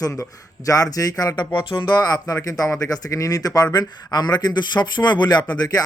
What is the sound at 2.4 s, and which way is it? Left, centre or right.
Speech, left.